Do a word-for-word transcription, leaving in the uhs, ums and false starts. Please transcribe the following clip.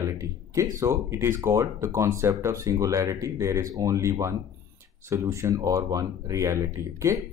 Okay, so it is called the concept of singularity. There is only one solution or one reality. Okay.